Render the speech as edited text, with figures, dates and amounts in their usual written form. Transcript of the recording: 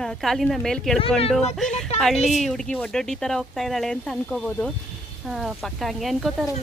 ಕಾಲಿಂದ ಮೇಲೆ ಕೇಳ್ಕೊಂಡು ಹಳ್ಳಿ ಹುಡುಗಿ ಒಡ್ಡೊಡ್ಡಿ ಥರ ಹೋಗ್ತಾ ಇದ್ದಾಳೆ ಅಂತ ಅನ್ಕೋಬೋದು. ಪಕ್ಕ ಹಂಗೆ ಅನ್ಕೋತಾರಲ್ಲ.